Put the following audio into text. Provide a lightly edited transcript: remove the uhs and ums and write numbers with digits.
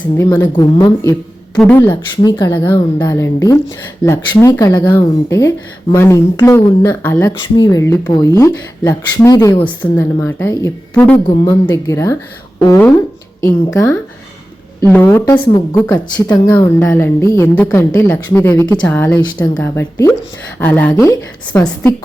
మన గుమ్మం ఎప్పుడూ లక్ష్మీ కళగా ఉండాలండి. లక్ష్మీ కళగా ఉంటే మన ఇంట్లో ఉన్న అలక్ష్మి వెళ్ళిపోయి లక్ష్మీదేవి వస్తుందన్నమాట. ఎప్పుడు గుమ్మం దగ్గర ఓం ఇంకా లోటస్ ముగ్గు ఖచ్చితంగా ఉండాలండి. ఎందుకంటే లక్ష్మీదేవికి చాలా ఇష్టం కాబట్టి. అలాగే స్వస్తిక్.